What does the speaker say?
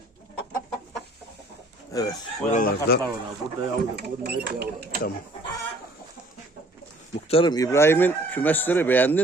Evet, O yanda buralarda. kartlar var abi. Burada yavru. Bunlar hep yavru. Tamam. Muhtarım, İbrahim'in kümesleri beğendin.